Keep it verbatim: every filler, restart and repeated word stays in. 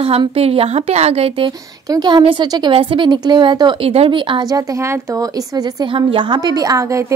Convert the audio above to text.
हम फिर यहाँ पे आ गए थे क्योंकि हमने सोचा कि वैसे भी निकले हुए हैं तो इधर भी आ जाते हैं, तो इस वजह से हम यहाँ पे भी आ गए थे।